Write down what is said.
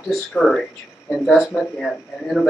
Discourage investment in and innovation.